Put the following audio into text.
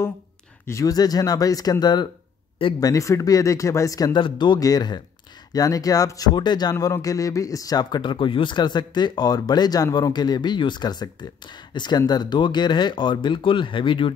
Usage है ना भाई, इसके अंदर एक बेनिफिट भी है। देखिए भाई, इसके अंदर दो गेयर है, यानी कि आप छोटे जानवरों के लिए भी इस चाप कटर को यूज़ कर सकते और बड़े जानवरों के लिए भी यूज़ कर सकते। इसके अंदर दो गेयर है और बिल्कुल हैवी ड्यूटी।